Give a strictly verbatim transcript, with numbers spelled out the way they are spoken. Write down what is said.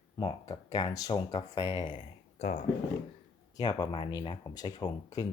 เหมาะกับการชงกาแฟ ก็ แก้วประมาณนี้นะ ผมใช้ชงครึ่ง